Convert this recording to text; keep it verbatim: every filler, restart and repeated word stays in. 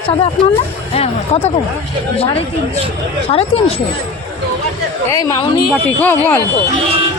চাদর আপনার না? হ্যাঁ। কত করে? সাড়ে তিনশো। সাড়ে তিনশো। এই মামুনি। বাটিক ও বল।